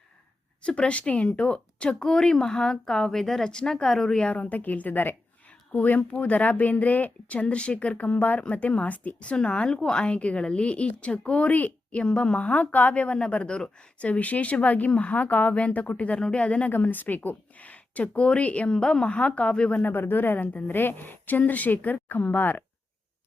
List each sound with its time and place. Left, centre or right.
0.6 s speech: left
4.3 s a woman's voice: left
12.0 s speech: centre
16.7 s a woman's voice: left
18.7 s speech: centre
19.8 s a woman's voice: left